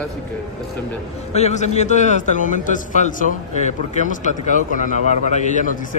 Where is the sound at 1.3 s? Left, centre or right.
Left.